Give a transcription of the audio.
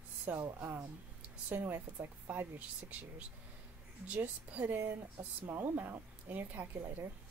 So anyway, if it's like 5 years or 6 years, just put in a small amount in your calculator.